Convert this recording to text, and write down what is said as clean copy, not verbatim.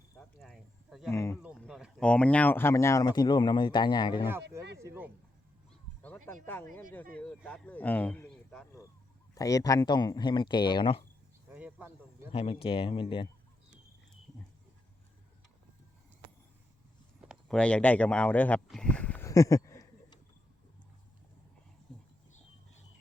ตัดง่ายแต่อย่าให้มันล่มเท่านั้น อ๋อมันยาวถ้ามันยาวแล้วมันที่ร่มแล้วมันสิตายยากเลยเนาะ ยาวเกินมันสิล่มแต่ว่าตั้งๆเนี่ยจังซี่เออตัดเลย เออ หนึ่งตัดโลด ถ้าเอสพันต้องให้มันแก่ก่อนเนาะ ถ้าเฮ็ดพันธุ์ต้องเดือน ให้มันแก่ให้มันเดือนผู้ใดอยากได้ก็มาเอาเด้อครับ